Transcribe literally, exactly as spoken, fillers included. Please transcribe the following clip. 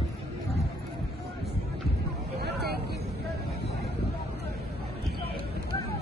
I'll take it.